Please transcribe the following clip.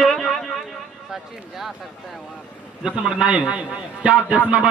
सचिन जा सकता है वहाँ। Jersey number 9 क्या जर्सी नंबर।